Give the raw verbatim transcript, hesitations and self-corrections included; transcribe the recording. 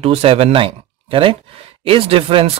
two seven nine, correct? इस difference.